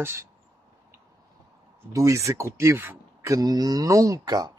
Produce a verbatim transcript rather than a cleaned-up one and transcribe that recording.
Do executivo que nunca